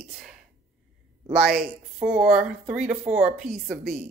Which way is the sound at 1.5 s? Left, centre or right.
Right.